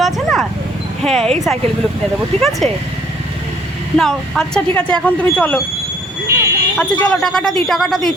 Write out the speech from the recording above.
আছে না, হ্যাঁ এই সাইকেলগুলো কিনে দেবো, ঠিক আছে? নাও, আচ্ছা ঠিক আছে, এখন তুমি চলো। আচ্ছা চলো, টাকাটা দিই, টাকাটা দিই।